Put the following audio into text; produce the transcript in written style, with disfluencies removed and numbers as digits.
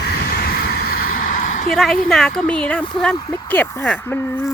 ที่ไร่ที่นาก็มีนะเพื่อนไม่เก็บค่ะมัน